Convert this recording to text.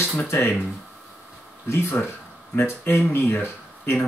Meteen, liever met één nier in een.